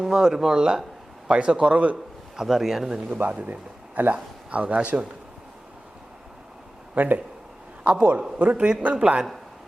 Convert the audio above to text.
വരുമ്പോഴുള്ള പൈസ കുറവ് അതറിയാനും നിങ്ങൾക്ക് ബാധ്യതയുണ്ട്, അല്ല അവകാശമുണ്ട്, വേണ്ടേ? അപ്പോൾ ഒരു ട്രീറ്റ്മെൻറ്റ് പ്ലാൻ.